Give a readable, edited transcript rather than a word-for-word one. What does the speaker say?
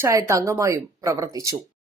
പഞ്ചായത്ത് അംഗമായും പ്രവർത്തിച്ചു.